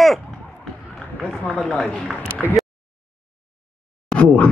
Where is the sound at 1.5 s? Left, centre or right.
Centre.